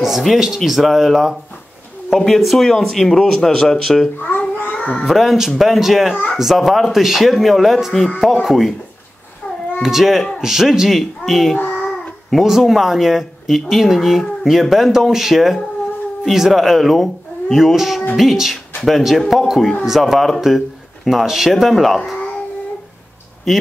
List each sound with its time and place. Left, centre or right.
0.0 s a man's voice: centre
4.3 s babbling: left
4.7 s cat: centre
5.0 s speech: centre
9.8 s a man's voice: centre
11.5 s child singing: left
11.8 s a woman's voice: centre